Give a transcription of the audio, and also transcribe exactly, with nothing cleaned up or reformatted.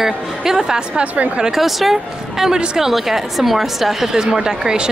We have a fast pass for Incredicoaster, and we're just gonna look at some more stuff if there's more decorations.